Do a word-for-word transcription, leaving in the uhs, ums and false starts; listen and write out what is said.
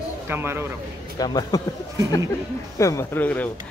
Camarógrafo. Camarógrafo. Camarógrafo.